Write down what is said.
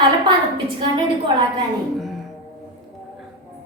നല്ല പതപ്പിച്ച് കണ്ടിട്ട് കൊളാക്കാനേ.